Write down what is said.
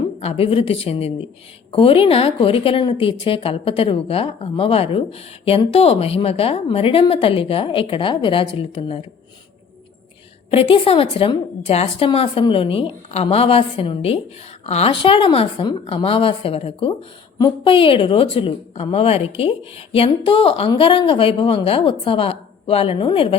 అభివృద్ధి చెందింది. కోరిన కోరికలను తీర్చే కల్పతరువుగా అమ్మవారు ఎంతో మహిమగా మరిడమ్మ తల్లిగా ఇక్కడ విరాజిల్లుతున్నారు. ప్రతి సంవత్సరం జ్యేష్ఠమాసంలోని అమావాస్య నుండి ఆషాఢమాసం అమావాస్య వరకు 37 రోజులు అమ్మవారికి ఎంతో అంగరంగ వైభవంగా ఉత్సవాలను నిర్వహిస్తారు.